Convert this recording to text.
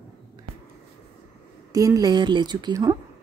3 layer ले चुकी हूँ।